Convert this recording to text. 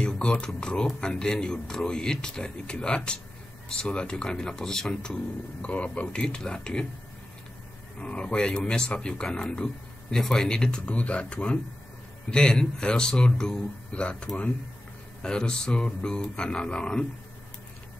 You go to draw and then you draw it like that, so that you can be in a position to go about it that way. Where you mess up, you can undo. Therefore, I needed to do that one. Then I also do that one. I also do another one.